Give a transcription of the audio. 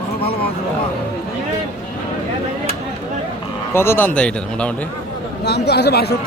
কত দাম দেয় এটার মোটামুটি? দাম তো আছে 62।